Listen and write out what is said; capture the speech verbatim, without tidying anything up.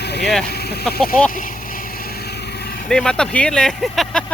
ไอ้เหี้ยโอ้ย นี่ masterpiece เลย